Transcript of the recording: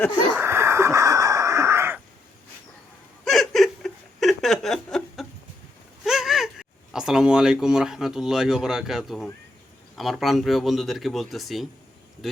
আসসালামু আলাইকুম রহমতুল্লাহি ওবরাকাতুহু। আমার প্রাণপ্রিয় বন্ধুদেরকে বলতেছি, দুই